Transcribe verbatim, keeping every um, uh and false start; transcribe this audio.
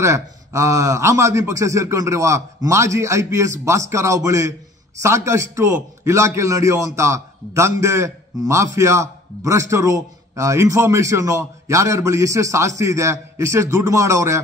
ಆ, ಆಮ್ ಆದ್ಮಿ ಪಕ್ಷ ಸೇರ್ಕೊಂಡಿರುವ ಮಾಜಿ I P S Bhaskar Rao ಬಳಿ ಸಾಕಷ್ಟು ಇಲಾಖೆಯಲ್ಲಿ ನಡೆಯುವಂತ ದಂಧೆ, ಮಾಫಿಯಾ, ಭ್ರಷ್ಟರು, ಇನ್ಫಾರ್ಮೇಶನ್, ಯಾರ್ಯಾರ ಬಳಿ ಎಷ್ಟೆಷ್ಟು ಆಸ್ತಿ ಇದೆ, ಎಷ್ಟೆಷ್ಟು ದುಡ್ಡು ಮಾಡವ್ರೆ.